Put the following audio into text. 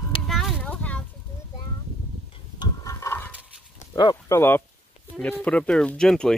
I don't know how to do that. Oh, fell off. You have to put it up there gently.